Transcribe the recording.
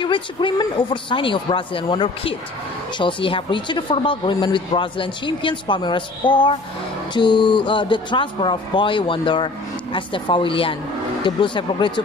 Reached agreement over signing of Brazilian wonder kid. Chelsea have reached a verbal agreement with Brazilian champions Palmeiras for the transfer of boy wonder Estevao Willian. The Blues have agreed to